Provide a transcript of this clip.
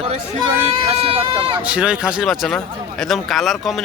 শিরোহী খাসির বাচ্চা না? একদম কালার কম্বিনেশন।